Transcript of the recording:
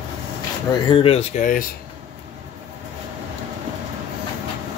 Right here it is, guys.